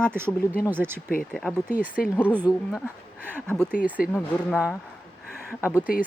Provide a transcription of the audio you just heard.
Щоб людину зачепити. Або ти є сильно розумна, або ти є сильно дурна, або ти є